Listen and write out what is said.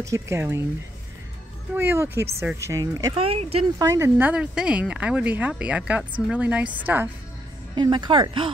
Keep going. We will keep searching. If I didn't find another thing, I would be happy. I've got some really nice stuff in my cart.